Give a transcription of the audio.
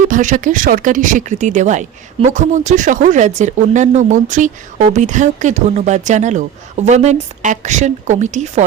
ভাষাকে সরকারি স্বীকৃতি দেওয়ায় মুখ্যমন্ত্রী সহ রাজ্যের অন্যান্য মন্ত্রী ও বিধায়ককে ধন্যবাদ জানালো women's action committee for.